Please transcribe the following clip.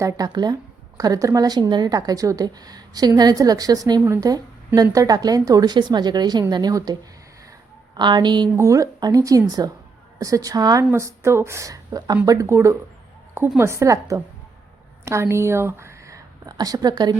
त्या टाकल्या. खरं तर मला शेंगदाणे टाकायचे होते, शेंगदाण्याचं लक्षच नाही म्हणून ते नंतर टाकले आणि थोडेसेच माझ्याकडे शेंगदाणे होते. आणि गूळ आणि चिंच असं छान मस्त आंबट गोड खूप मस्त लागतं. आणि अशा प्रकारे.